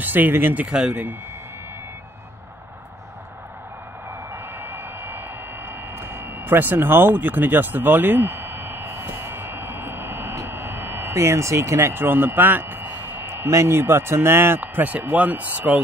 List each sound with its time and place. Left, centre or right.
0.0 s speech: right
0.7 s speech: centre
4.3 s vehicle: right
5.7 s a sound: right
14.6 s speech: right